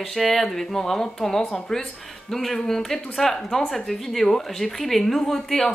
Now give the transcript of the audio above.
Chers, des vêtements vraiment tendance en plus. Donc je vais vous montrer tout ça dans cette vidéo. J'ai pris les nouveautés en